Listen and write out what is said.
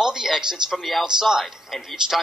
All the exits from the outside, and each time.